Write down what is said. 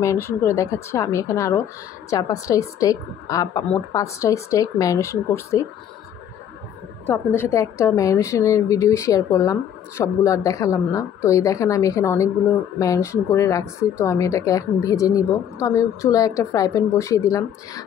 Marination করে দেখাচ্ছি। আমি এখানে আরও 4-5টা স্টেক, মোট 5টা স্টেক ম্যারিনেশন করছি। তো আপনাদের সাথে একটা ম্যারিনেশনের ভিডিও শেয়ার করলাম, সবগুলো আর দেখালাম না। তো এই দেখেন আমি এখানে অনেকগুলো ম্যারিনেশন করে রাখছি। তো আমি এটাকে এখন ভেজে নিব। তো আমি চুলায় একটা ফ্রাই প্যান বসিয়ে দিলাম।